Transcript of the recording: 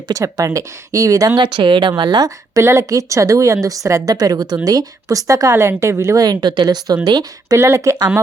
చెప్పండి. ఈ విధంగా చేయడం వల్ల పిల్లలకి చదువు యందు శ్రద్ధ పెరుగుతుంది, పుస్తకాలంటే విలువ ఏంటో తెలుస్తుంది. పిల్లలకి అమ్మ.